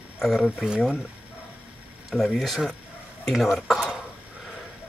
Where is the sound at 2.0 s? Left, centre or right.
Centre.